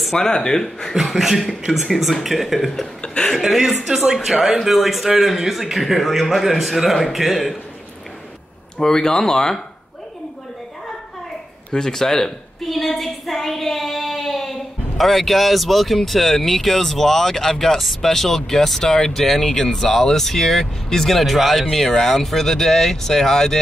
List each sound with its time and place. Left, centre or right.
0.1 s speech: centre
0.9 s speech: centre
8.7 s speech: centre
11.7 s speech: centre